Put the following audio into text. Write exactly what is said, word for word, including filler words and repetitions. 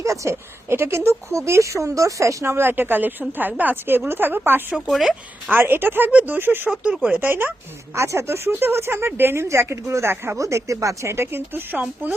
ঠিক আছে, এটা কিন্তু খুবই সুন্দর ফ্যাশনেবল একটা কালেকশন থাকবে আজকে। এগুলো থাকবে পাঁচশো করে, আর এটা থাকবে দুশো সত্তর করে, তাই না? আচ্ছা, তো শুরুতে হচ্ছে আমরা ডেনিম জ্যাকেট গুলো দেখাবো। দেখতে পাচ্ছেন, এটা কিন্তু সম্পূর্ণ।